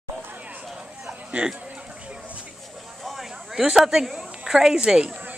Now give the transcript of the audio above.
Do something crazy.